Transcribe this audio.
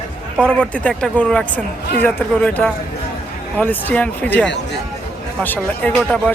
পরবর্তীতে একটা গরু রাখছেন, কি জাতের গরু এটা? Holstein Friesian. মাশাআল্লাহ। এই গরুটা বয়স?